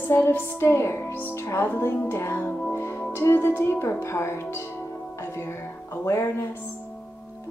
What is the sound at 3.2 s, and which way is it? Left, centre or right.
Speech, left.